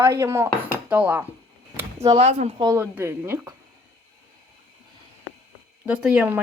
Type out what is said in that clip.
Стола. Залазимо в холодильник. Достаємо.